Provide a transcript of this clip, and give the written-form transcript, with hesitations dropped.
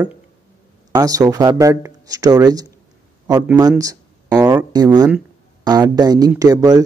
A sofa bed, storage, ottomans, or even a dining table.